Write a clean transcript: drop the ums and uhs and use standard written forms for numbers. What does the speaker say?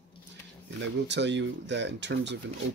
And I will tell you that in terms of an